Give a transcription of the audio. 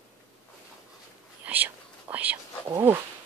よいしょ、よいしょ。おお。